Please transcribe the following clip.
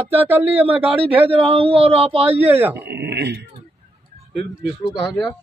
हत्या कर ली है, मैं गाड़ी भेज रहा हूँ और आप आइए यहाँ। फिर विष्णु कहाँ गया?